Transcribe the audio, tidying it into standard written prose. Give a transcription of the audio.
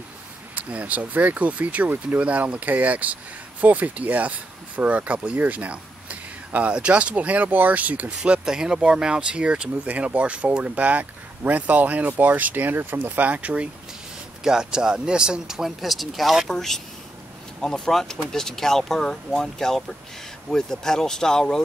And so very cool feature. We've been doing that on the KX 450F for a couple of years now. Adjustable handlebars, so you can flip the handlebar mounts here to move the handlebars forward and back. Renthal handlebars, standard from the factory. Got Nissin twin piston calipers on the front, twin piston caliper, one caliper with the pedal style rotor.